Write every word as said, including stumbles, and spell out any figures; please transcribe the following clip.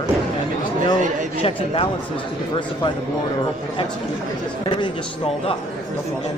And there was no checks and balances to diversify the board or execute. Everything just stalled up.